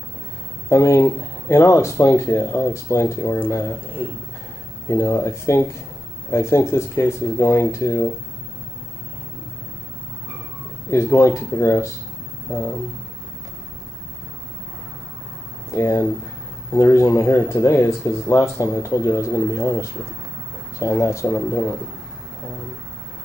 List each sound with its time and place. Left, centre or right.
0.7 s speech: left
3.8 s speech: right
4.8 s speech: left
10.9 s speech: left
12.4 s a sound: left
15.7 s speech: left
21.0 s speech: left